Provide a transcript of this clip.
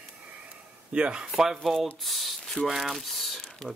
Yeah, 5 volts, 2 amps.